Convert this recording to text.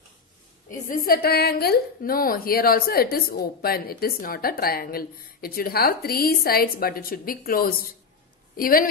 Is this a triangle? No, here also it is open. It is not a triangle. It should have three sides, but it should be closed. Even